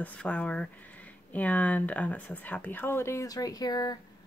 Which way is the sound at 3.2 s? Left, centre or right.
Left.